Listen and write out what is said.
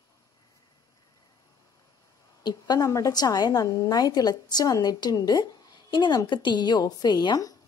ഇപ്പം നമ്മുടെ ചായ നന്നായി തിളച്ച് വന്നിട്ടുണ്ട്. ഇനി നമുക്ക് തീ ഓഫ് ചെയ്യാം.